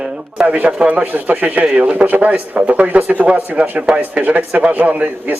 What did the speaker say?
Przedstawić aktualności, co się dzieje. Otóż proszę Państwa, dochodzi do sytuacji w naszym państwie, że lekceważony jest